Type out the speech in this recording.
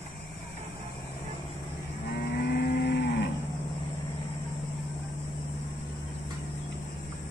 (no speech)